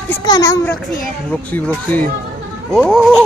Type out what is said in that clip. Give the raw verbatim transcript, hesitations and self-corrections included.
इसका नाम रॉक्सी है। Roxy Roxy. ओ।